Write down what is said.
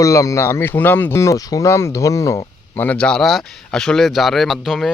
বললাম না, আমি সুনাম ধন্য, সুনাম ধন্য, মানে যারা আসলে যার মাধ্যমে।